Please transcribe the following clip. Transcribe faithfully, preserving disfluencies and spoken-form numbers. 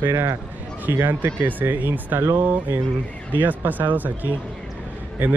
Esfera gigante que se instaló en días pasados aquí en